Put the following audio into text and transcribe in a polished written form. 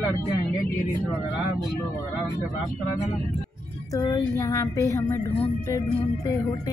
लड़के होंगे गिरीश वगैरह, बुल्लू वगैरह, उनसे बात करा देना। तो यहाँ पे हमें ढूंढते ढूंढते होटल।